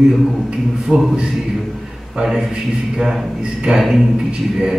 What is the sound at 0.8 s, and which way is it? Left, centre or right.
Speech, centre.